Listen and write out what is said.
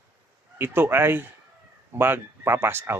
Ito ay magpapass out.